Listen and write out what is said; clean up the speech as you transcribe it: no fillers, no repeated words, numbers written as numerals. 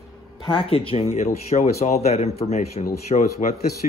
Packaging, it'll show us all that information. It'll show us what the